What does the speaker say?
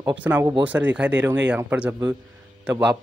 Option आपको बहुत सारे दिखाई दे रहे होंगे यहाँ पर, जब तब आप।